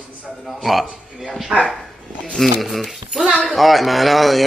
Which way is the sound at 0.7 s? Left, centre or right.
Centre.